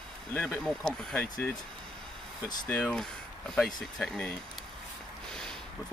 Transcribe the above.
A little bit more complicated, but still a basic technique.